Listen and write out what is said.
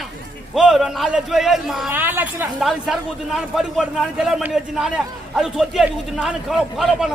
ஓ, ஒரு 4 லட்ச ரூபாய் ஏறுமா? 4 லட்சம். அந்த ஆளு சரக்கு ஊத்து, நானும் படுக்கு போட்டு, நானும் கல்யாணம் பண்ணி வச்சு, நானே அது சொத்தி எழுதி ஊத்து, நானும் கொலை பண்ண.